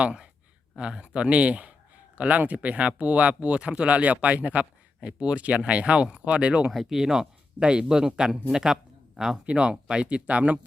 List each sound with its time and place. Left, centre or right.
0.0 s speech: centre
6.7 s speech: centre
9.5 s speech: centre